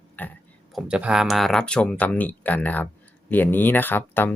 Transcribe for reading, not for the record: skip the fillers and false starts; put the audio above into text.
ผมจะพามารับชมตำหนิกันนะครับ เหรียญนี้นะครับตำ